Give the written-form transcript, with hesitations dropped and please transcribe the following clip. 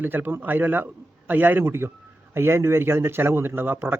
ചിലപ്പം 1000 അല്ല 5000 കൂട്ടിക്കോ, 5000 രൂപയായിരിക്കും അതിന്റെ ചിലവ് വന്നിട്ടുണ്ടാവും ആ പ്രൊഡക്റ്റ്.